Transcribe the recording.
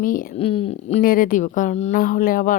আমি নেড়ে দিব, কারণ না হলে আবার।